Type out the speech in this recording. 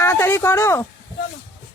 তাড়াতাড়ি করো।